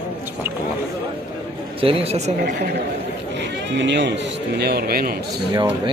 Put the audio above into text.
تبارك الله. ثاني شحال سنة الخير؟ 8 ونص، 48 ونص. 48.